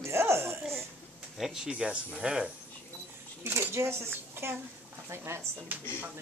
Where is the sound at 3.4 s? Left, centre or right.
Right.